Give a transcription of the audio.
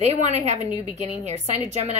They want to have a new beginning here. Sign of Gemini,